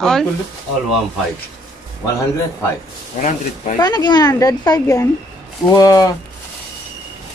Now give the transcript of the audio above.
All? All 1 5. 105. 105. Paano naging 105 yan? 우와.